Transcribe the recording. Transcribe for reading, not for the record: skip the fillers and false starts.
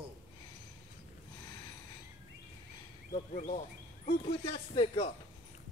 Look, we're lost. Who put that stick up?